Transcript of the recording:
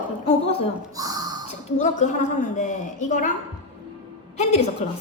어, 뽑았어요. 모나크 하나 샀는데 이거랑 핸들이 서클.